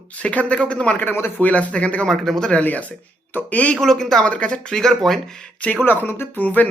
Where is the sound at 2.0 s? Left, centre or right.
Centre.